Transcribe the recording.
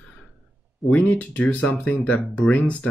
We need to do something that brings